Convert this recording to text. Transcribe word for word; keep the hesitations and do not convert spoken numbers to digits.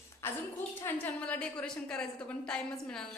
अजून खूप छान छान मला डेकोरेशन करायचं होतं, पण टाइमच मिळाला नाही.